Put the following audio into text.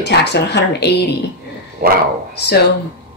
Taxed at 180. Wow. So.